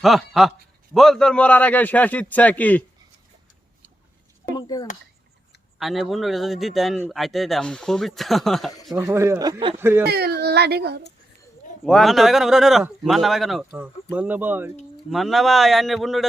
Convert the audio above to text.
হা হা, বল তোর মরার আগে শেষ ইচ্ছা কি? আনে বন্ধুটা যদি দিতেন আইতে দিতাম, খুব ইচ্ছা আমার। লাডি কর। মান্না ভাই কেন? মান্না ভাই কেন? মান্না ভাই। মান্না ভাই, আনে বন্ধুটা।